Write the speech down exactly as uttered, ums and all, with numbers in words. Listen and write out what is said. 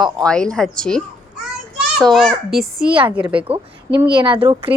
Oil ಹಚ್ಚಿ, so ಬಿಸಿ ಆಗಿರಬೇಕು. ನಿಮ್ಗೆ ಏನಾದರೂ ಕ್ರಿಸ್.